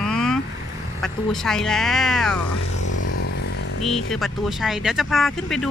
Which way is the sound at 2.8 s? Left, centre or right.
Left.